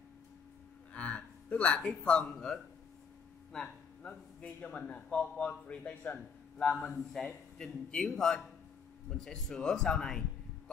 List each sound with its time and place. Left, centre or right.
0.9 s speech: centre
3.5 s a sound: centre
4.1 s a man's voice: left
6.9 s a man's voice: centre